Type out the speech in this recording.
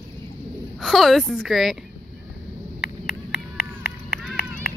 Oh, this is great.